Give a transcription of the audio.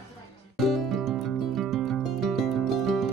(no speech)